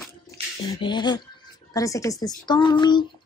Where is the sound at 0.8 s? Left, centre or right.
Centre.